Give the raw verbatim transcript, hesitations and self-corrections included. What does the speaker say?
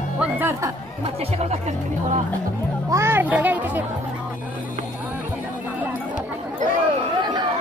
Wah, videonya itu sih.